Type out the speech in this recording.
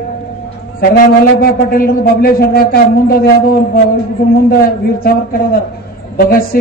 ಸರ್ದಾರ್ ವಲ್ಲಭಾಯ್ ಪಟೇಲ್ ಬಬಲೇಶ್ವರ ಮುಂದೆ ಅದು ಯಾವುದೋ ಇದ್ರ ಮುಂದೆ ವೀರ್ ಸಾವರ್ಕರ್ ಅದಾರ, ಭಗತ್ ಸಿಂಗ್.